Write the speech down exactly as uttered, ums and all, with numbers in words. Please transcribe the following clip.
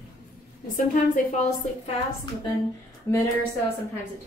And sometimes they fall asleep fast within a minute or so. Sometimes it